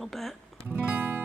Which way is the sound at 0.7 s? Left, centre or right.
Right.